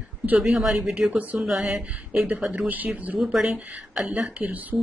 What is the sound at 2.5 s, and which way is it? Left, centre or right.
Speech, right.